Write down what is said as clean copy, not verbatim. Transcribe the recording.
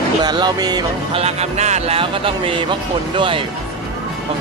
เหมือนเรามีพลังอำนาจแล้วก็ต้องมีพระคุณด้วย